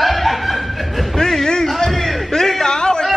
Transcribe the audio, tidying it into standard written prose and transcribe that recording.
Ih, ih, ih, kau.